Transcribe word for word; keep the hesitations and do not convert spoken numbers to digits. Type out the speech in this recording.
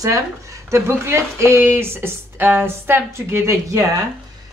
The booklet is uh, stamped together here.